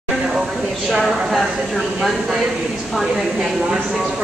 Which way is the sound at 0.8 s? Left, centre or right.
Centre.